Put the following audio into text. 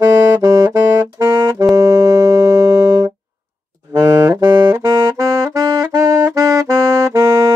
(no speech)